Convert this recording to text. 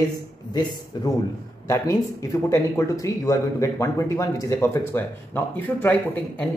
Is this rule. That means if you put n equal to 3, you are going to get 121, which is a perfect square. Now, if you try putting n